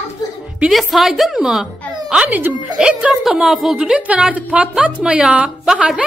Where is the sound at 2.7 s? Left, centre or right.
Centre.